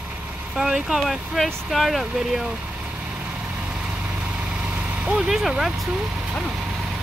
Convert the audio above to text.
Finally caught my first startup video. Oh, there's a rev too? I don't know.